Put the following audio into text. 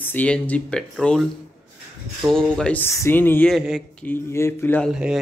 CNG petrol. तो guys scene ये है कि ये फ़िलहाल है।